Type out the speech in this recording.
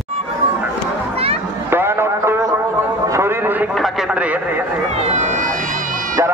দয়ানন্দ শরীর শিক্ষা কেন্দ্রের। যারা।